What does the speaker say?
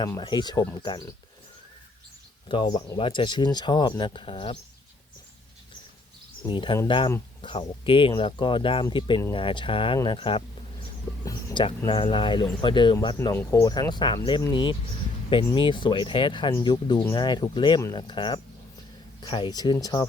ำมาให้ชมกัน ก็หวังว่าจะชื่นชอบนะครับ มีทั้งด้ามเขาเก้งแล้วก็ด้ามที่เป็นงาช้างนะครับ จากนารายณ์หลวงพ่อเดิมวัดหนองโพทั้ง 3 เล่มนี้ เป็นมีดสวยแท้ทันยุคดูง่ายทุกเล่มนะครับ ใครชื่นชอบ